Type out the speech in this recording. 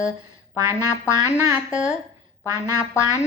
पाना पानात, पाना पाना.